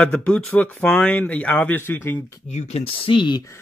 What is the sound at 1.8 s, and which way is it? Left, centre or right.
Speech, left.